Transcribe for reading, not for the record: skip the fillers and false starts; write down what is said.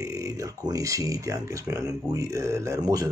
Di alcuni siti anche spagnoli in cui l'Hermoso.